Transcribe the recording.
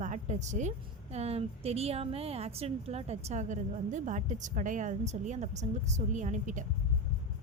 Bad touch. தெரியாமல் ஆக்சிடென்டலாக touch ஆகிறது வந்து பேட் டச் கிடையாதுன்னு சொல்லி அந்த பசங்களுக்கு சொல்லி அனுப்பிட்டேன்.